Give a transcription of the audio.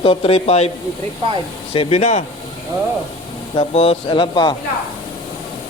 Ito, 3, 5, 3-5. 7 na. Oo. Tapos, alam pa.